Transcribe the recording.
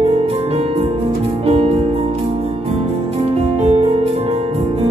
(no speech)